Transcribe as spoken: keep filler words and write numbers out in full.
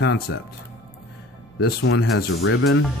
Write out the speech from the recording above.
Concept. This one has a ribbon.